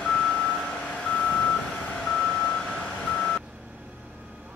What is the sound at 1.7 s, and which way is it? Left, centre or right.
Vehicle, centre.